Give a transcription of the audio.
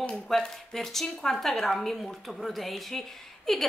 Comunque per 50 grammi molto proteici. I